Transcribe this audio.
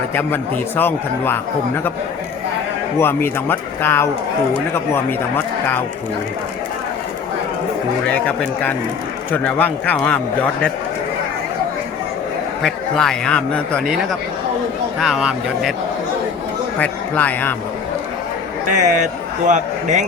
ประจำวันที่ 2 ธันวาคมนะครับ วัวมีทั้งหมดเก้าคู่นะครับ วัวมีทั้งหมดเก้าคู่ คู่แรกก็เป็นการชนระหว่างขาวงามยอดเด็ด เพชรพลายงามนะตัวนี้นะครับ ขาวงามยอดเด็ด เพชรพลายงามครับ แต่ตัวแดง